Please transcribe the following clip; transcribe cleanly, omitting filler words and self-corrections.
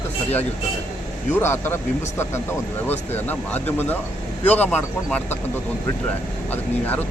ಸರಿಯಾಗಿರ್ತದೆ. ಇವರು ಆ ಥರ ಬಿಂಬಿಸ್ತಕ್ಕಂಥ ಒಂದು ವ್ಯವಸ್ಥೆಯನ್ನು ಮಾಧ್ಯಮದ ಉಪಯೋಗ ಮಾಡ್ಕೊಂಡು ಮಾಡ್ತಕ್ಕಂಥದ್ದು ಒಂದು ಬಿಟ್ಟರೆ ಅದಕ್ಕೆ ನೀವು ಯಾರೂ.